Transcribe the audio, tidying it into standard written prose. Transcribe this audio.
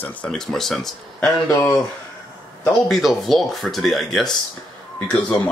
Sense. That makes more sense. And that will be the vlog for today, I guess, because